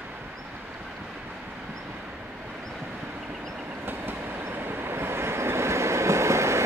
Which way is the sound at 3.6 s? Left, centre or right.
Right.